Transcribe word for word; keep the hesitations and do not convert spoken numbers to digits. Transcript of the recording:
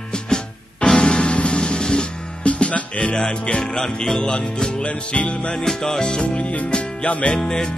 Mä erään kerran illan tullen silmäni taas suljin ja menneen.